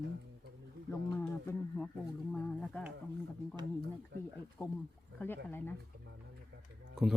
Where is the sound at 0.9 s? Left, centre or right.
Centre.